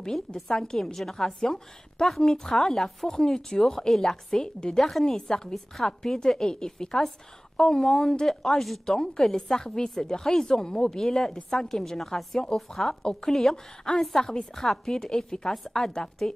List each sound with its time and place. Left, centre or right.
0.0 s a woman's voice: centre